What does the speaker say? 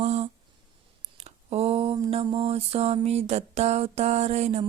ॐ नमो स्वामी दत्तावताराय नमः.